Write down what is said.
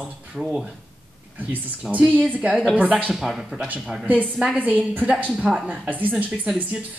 Pro hieß es, glaube ich. 2 years ago, there was Production Partner, Production Partner. This magazine, Production Partner. Also die sind spezialisiert.